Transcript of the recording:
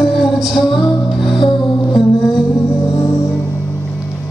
To talk out my name.